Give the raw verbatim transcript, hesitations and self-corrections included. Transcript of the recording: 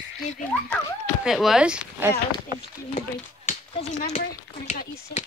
Thanksgiving. It was? Yeah, it was Thanksgiving break. Because remember when I got you sick?